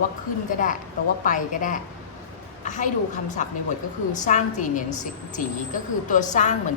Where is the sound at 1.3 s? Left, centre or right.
Left.